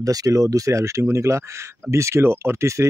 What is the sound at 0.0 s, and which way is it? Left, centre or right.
Speech, right.